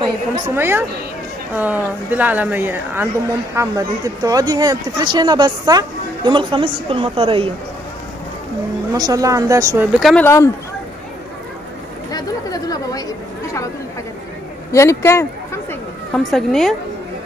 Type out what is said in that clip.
500. دي العالمية عند ام محمد. انت بتقعدي هنا بتفرشي هنا بس صح؟ يوم الخميس في المطرية. ما شاء الله عندها شوية. بكام الاندر؟ لا دول كده، دول بواقي، مش على طول الحاجات دي. يعني بكام؟ 5 جنيه. 5 جنيه.